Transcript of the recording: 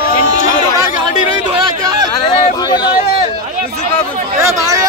भाई गाड़ी नहीं धोया क्या? ए भाई।